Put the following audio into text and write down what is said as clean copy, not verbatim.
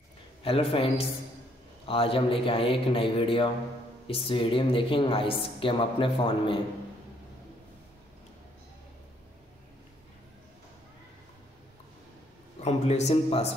Hello friends, आज हम लेके आए एक नई वीडियो। इस वीडियो में देखेंगे गाइस कि हम अपने फ़ोन में कॉम्प्लेशन पासवर्ड।